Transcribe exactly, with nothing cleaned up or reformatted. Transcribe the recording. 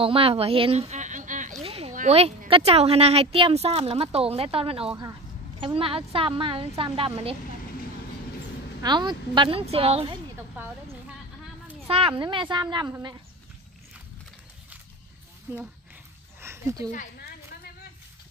ออกมาว่าเห็น โอ้ยก็เจ้าหนาให้เตรียมซ้ำแล้วมาตรงได้ตอนมันออกค่ะ ให้มันมาเอาซ้ำมามันซ้ำดำมาดิ เอาบัตรมันสิออก ซ้ำนี่แม่ซ้ำดำค่ะแม่ เนาะ จู